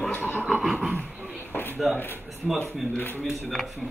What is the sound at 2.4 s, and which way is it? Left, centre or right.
Speech, centre.